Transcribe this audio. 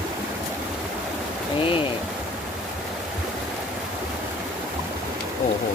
นี่ โอ้โห